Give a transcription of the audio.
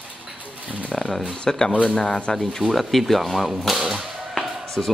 Hiện tại là rất cảm ơn gia đình chú đã tin tưởng và ủng hộ sử dụng.